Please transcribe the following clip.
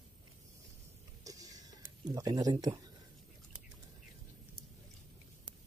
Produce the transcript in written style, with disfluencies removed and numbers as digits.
Laki na rin to.